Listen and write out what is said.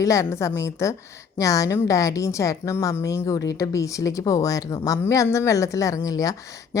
ലായിരുന്ന സമയത്ത് ഞാനും ഡാഡിയും ചേട്ടനും മമ്മിയും കൂടിയിട്ട് ബീച്ചിലേക്ക് പോകുമായിരുന്നു. മമ്മി അന്നും വെള്ളത്തിൽ ഇറങ്ങില്ല.